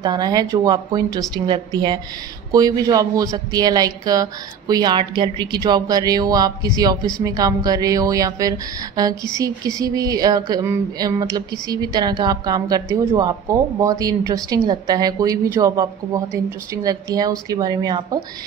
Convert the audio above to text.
बताना है जो आपको इंटरेस्टिंग लगती है। कोई भी जॉब हो सकती है, लाइक कोई आर्ट गैलरी की जॉब कर रहे हो आप, किसी ऑफिस में काम कर रहे हो, या फिर किसी भी मतलब किसी भी तरह का आप काम करते हो जो आपको बहुत ही इंटरेस्टिंग लगता है। कोई भी जॉब आपको बहुत इंटरेस्टिंग लगती है, उसके बारे में आप।